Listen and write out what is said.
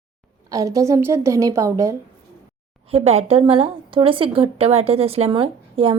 अर्धा चमचा धने पावडर. हे बॅटर मला थोडेसे घट्ट वाटत असल्यामुळे.